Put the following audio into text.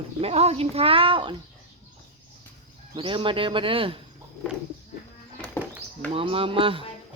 แม่อ้อกินข้าว มาเด้อ มาเด้อ มาเด้อ มา มา มา